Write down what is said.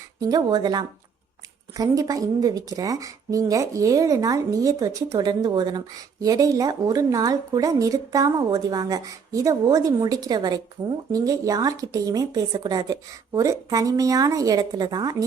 நீங்கள் ஓதலாம். கண்டிப்பாக இந்த திக்ரை நீங்கள் 7 நாள் நியத்து வச்சு தொடர்ந்து ஓதணும். இடையில ஒரு நாள் கூட நிறுத்தாமல் ஓதிவாங்க. இதை ஓதி முடிக்கிற வரைக்கும் நீங்கள் யார்கிட்டையுமே பேசக்கூடாது. ஒரு தனிமையான இடத்துல தான்.